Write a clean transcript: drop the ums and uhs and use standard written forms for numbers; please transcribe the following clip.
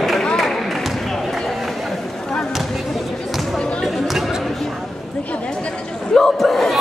Lopez!